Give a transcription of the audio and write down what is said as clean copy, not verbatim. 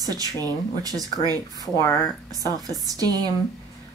Citrine, which is great for self-esteem,